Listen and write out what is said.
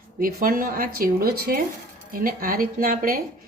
વેફરનો આ ચેવડો છે, એને આ રીતના આપણે.